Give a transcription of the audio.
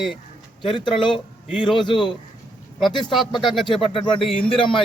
చరిత్రలో ఈరోజు ప్రతిష్టాత్మకంగా చేపట్టినటువంటి ఇందిరమ్మ.